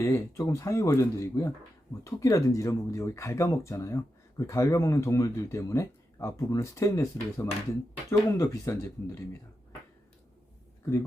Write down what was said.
조금 상위 버전들이고요. 뭐 토끼라든지 이런 부분들이 여기 갉아먹잖아요. 그 갉아먹는 동물들 때문에 앞부분을 스테인레스로 해서 만든 조금 더 비싼 제품들입니다. 그리고